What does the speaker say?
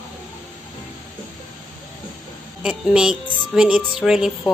It makes when it's really full.